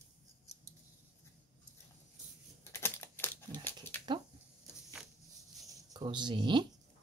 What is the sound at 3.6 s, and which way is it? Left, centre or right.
Dog, centre.